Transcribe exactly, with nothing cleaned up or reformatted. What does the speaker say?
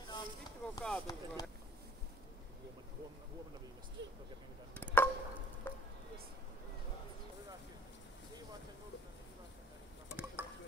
Vittu kun kaatuu. Huomenna, huomenna, huomenna viimeistään.